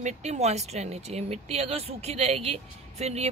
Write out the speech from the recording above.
मिट्टी मॉइस्ट रहनी चाहिए। मिट्टी अगर सूखी रहेगी फिर ये